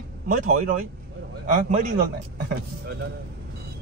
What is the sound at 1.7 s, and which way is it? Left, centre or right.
Speech, right.